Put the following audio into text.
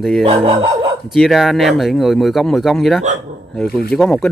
Thì chia ra anh em thì người 10 công 10 công vậy đó. Thì chỉ có một cái.